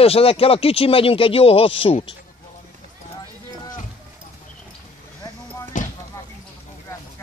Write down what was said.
És ezekkel a kicsi megyünk egy jó hosszút.